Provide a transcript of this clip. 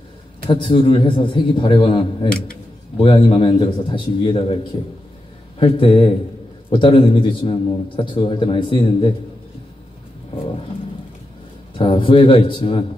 타투를 해서 색이 바래거나, 예, 모양이 마음에 안 들어서 다시 위에다가 이렇게 할 때 뭐 다른 의미도 있지만 뭐 타투 할 때 많이 쓰이는데 다 후회가 있지만.